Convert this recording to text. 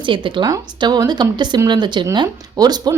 சேர்த்துக்கலாம். ஸ்டவ் வந்து கம்ப்ளீட்டாக சிம்லேருந்து வச்சுருங்க. ஒரு ஸ்பூன்.